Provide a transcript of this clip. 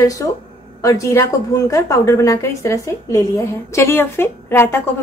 सरसों और जीरा को भूनकर पाउडर बनाकर इस तरह से ले लिया है। चलिए अब फिर रायता को।